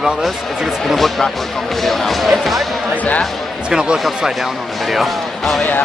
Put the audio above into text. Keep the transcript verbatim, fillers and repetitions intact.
About this is it's gonna look backwards on the video now. Like that? It's gonna look upside down on the video. Oh yeah.